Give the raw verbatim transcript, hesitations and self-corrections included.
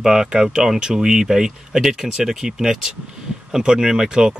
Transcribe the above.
Back out onto eBay. I did consider keeping it and putting it in my cloak.